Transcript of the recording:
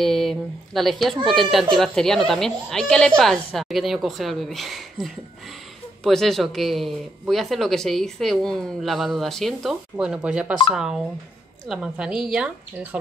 La lejía es un potente antibacteriano también. ¡Ay, qué le pasa! Que he tenido que coger al bebé. Pues eso, que voy a hacer lo que se dice un lavado de asiento. Bueno, pues ya ha pasado la manzanilla. He dejado